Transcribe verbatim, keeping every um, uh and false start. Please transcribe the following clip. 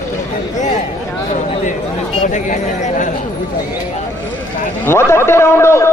మొదటి రౌండ్.